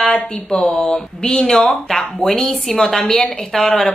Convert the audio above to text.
tipo vino, está buenísimo también, está bárbaro.